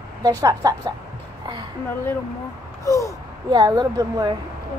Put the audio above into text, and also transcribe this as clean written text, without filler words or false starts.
There, stop, stop, stop. And a little more. Yeah, a little bit more.